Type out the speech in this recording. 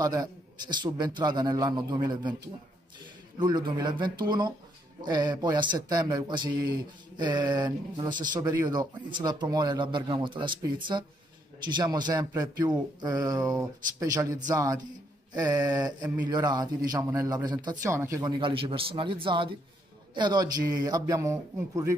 È subentrata nell'anno 2021, luglio 2021, poi a settembre, quasi nello stesso periodo, ho iniziato a promuovere la Bergamotta da Spritz. Ci siamo sempre più specializzati e migliorati, diciamo, nella presentazione, anche con i calici personalizzati, e ad oggi abbiamo un curriculum.